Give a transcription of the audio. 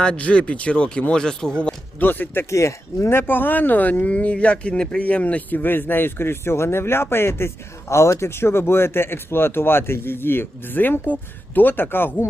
Джипі Cherokee може слугувати досить таки непогано, ні в які неприємності ви з нею, скоріш всього, не вляпаєтесь. А от якщо ви будете експлуатувати її взимку, то така гума.